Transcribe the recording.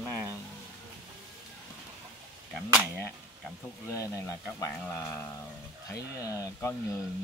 Cảnh này á, cảnh thuốc rê này là các bạn là thấy có nhiều.